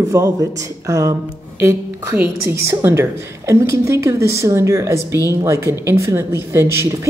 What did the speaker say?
Revolve it, it creates a cylinder. And we can think of the cylinder as being like an infinitely thin sheet of